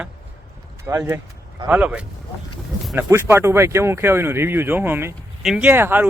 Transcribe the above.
તો હાલ જાય. હાલો ભાઈ. અને પુષ્પા 2 ભાઈ કેવું છે એનું રિવ્યુ જોઉં અમે. એમ કે સારું.